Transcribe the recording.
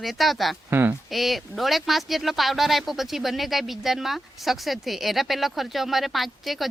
રહેતા હતા. એ દોઢેક માસ જેટલો પાવડર આપ્યો પછી બંને ગાય બીજદાનમાં સક્સેસ થઈ. એના પહેલો ખર્ચો અમારે 5-1.